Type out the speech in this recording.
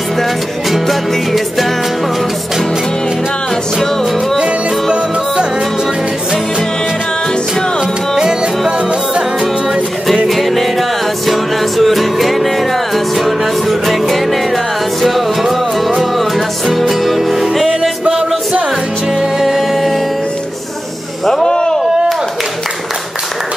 Junto a ti estamos. Generación. Él es Pablo Sánchez. Generación. Él es Pablo Sánchez. Regeneración azul, regeneración azul, regeneración azul. Él es Pablo Sánchez. ¡Bravo!